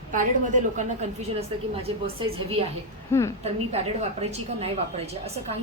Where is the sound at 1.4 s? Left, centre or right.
Right.